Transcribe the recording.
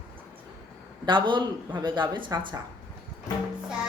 Double ভাবে গাবে ছা ছা।